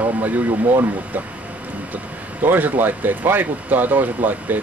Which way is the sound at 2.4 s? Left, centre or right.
Right.